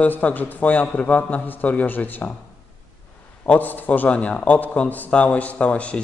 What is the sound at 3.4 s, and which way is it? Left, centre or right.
A man's voice, left.